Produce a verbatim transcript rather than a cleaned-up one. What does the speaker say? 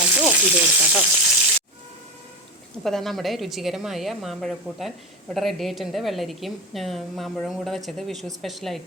Of ചെയ്ത് കൊടുക്കാം കേട്ടോ. അപ്പോൾ അതാ നമ്മുടെ രുചികരമായ മാമ്പഴക്കൂട്ടാൻ ഇവിടെ റെഡി ആയിട്ടുണ്ട്. വെള്ളരിക്കയും മാമ്പഴവും കൂടെ വെച്ചത് വിഷു സ്പെഷ്യലായിട്ട്.